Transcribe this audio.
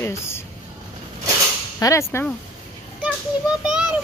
Parec, nemo. Kak mi bo.